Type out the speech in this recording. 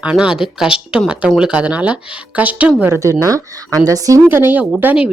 ஆனால் அது கஷ்டம், மற்றவங்களுக்கு அதனால் கஷ்டம் வருதுன்னா அந்த சிந்தனையை உடனே.